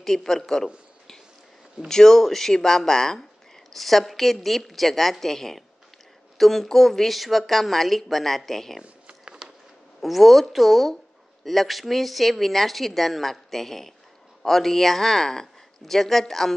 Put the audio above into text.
पर करो। जो शिव बाबा सबके दीप जगाते हैं, तुमको विश्व का मालिक बनाते हैं, वो तो लक्ष्मी से विनाशी धन मांगते हैं और यहाँ जगत।